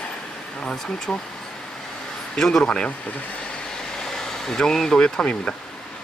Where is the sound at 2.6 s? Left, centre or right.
Left.